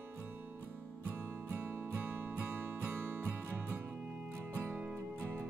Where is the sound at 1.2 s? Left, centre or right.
Right.